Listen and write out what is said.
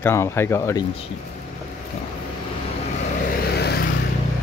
刚好拍个207。